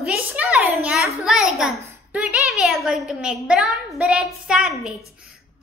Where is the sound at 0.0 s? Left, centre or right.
Centre.